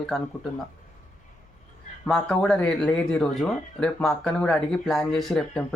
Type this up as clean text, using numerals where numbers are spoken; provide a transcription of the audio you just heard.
అనుకుంటున్నా. మా అక్క కూడా లేదు ఈరోజు. రేపు మా అక్కని కూడా అడిగి ప్లాన్ చేసి రేపు టెంపుల్.